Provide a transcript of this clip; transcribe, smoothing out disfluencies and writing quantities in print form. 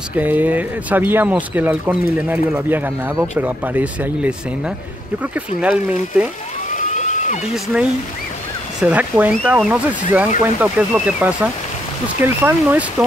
Que sabíamos que el halcón milenario lo había ganado, pero aparece ahí la escena. Yo creo que finalmente Disney se da cuenta, o no sé si se dan cuenta o qué es lo que pasa, pues que el fan no es tonto.